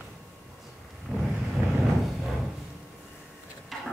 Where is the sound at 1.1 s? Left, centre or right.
Centre.